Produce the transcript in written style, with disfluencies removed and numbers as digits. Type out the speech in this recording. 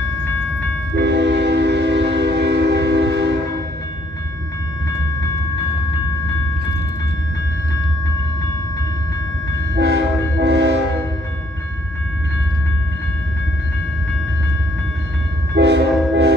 (no speech)